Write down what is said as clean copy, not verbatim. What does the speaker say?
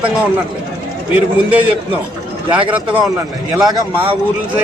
ఉండండి, మీరు ముందే చెప్తున్నాం, జాగ్రత్తగా ఉండండి. ఇలాగ మా ఊర్ల.